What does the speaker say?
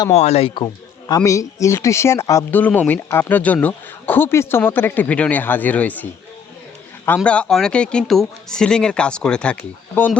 আসসালামু আলাইকুম। আমি ইলেকট্রিশিয়ান আব্দুল মমিন আপনার জন্য খুবই চমৎকার একটি ভিডিও নিয়ে হাজির হয়েছি। আমরা অনেকেই কিন্তু সিলিংয়ের কাজ করে থাকি বন্ধু।